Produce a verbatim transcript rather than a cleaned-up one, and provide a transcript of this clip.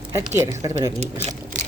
แพ็กเกจนะครับก็จะเป็นแบบนี้นะครับ